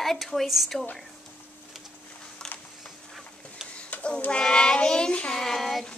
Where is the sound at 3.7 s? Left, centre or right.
Left.